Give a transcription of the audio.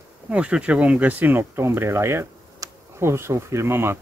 Nu știu ce vom găsi în octombrie la el. O să o filmăm.